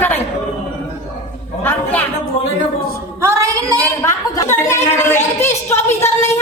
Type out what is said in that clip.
और क्या? हो रही नहीं, एक भी स्टॉप इधर नहीं।